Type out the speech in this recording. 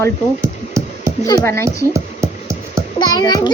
অল্প দিয়ে বানাইছি। দেখো।